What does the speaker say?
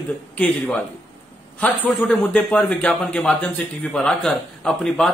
केजरीवाल जी हर छोटे छोटे मुद्दे पर विज्ञापन के माध्यम से टीवी पर आकर अपनी बात।